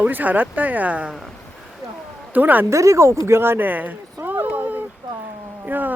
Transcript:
우리 잘 왔다, 야. 돈 안 들이고 구경하네. 야.